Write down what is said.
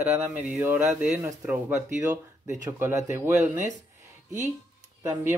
Medidora de nuestro batido de chocolate Wellness y también.